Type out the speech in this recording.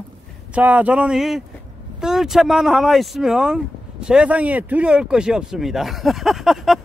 자, 저는 이 뜰채만 하나 있으면 세상에 두려울 것이 없습니다.